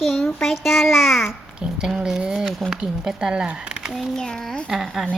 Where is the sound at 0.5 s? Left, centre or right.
Centre.